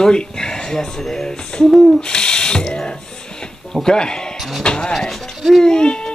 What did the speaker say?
Sweet. Yes, it is. Woohoo. Yes. Okay. All right.